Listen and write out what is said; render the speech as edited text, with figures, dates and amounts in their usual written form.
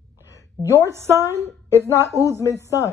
Your son is not Usman's son.